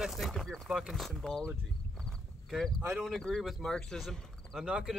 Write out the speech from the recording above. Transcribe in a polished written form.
I think of your fucking symbology. Okay? I don't agree with Marxism. I'm not going to